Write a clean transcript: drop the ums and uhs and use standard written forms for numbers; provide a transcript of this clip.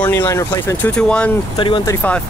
Warning line replacement 221 3135.